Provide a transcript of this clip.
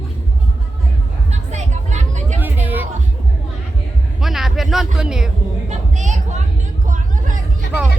ต้องใส่กำลังนะ อีหลี หัวหน้าเพชรนนท์ตัวนี้ ต้องเตะของดึกของแล้วเลย บอก